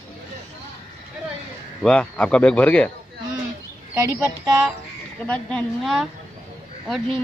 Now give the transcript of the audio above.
वाह, आपका बैग भर गया। कड़ी पत्ता, उसके बाद धनिया और नींबू।